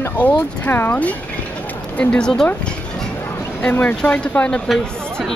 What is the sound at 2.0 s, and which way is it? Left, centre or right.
Speech, centre.